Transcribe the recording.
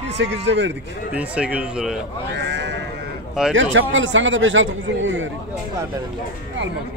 1800'e verdik. 1800 liraya. Hayırlı olsun. Gel çapkalı, sana da 5-6 kuzulu koyun vereyim. Alma.